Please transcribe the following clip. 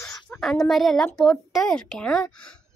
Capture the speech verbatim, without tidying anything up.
அந்த மாதிரி எல்லாம் போட்டு இருக்கேன்.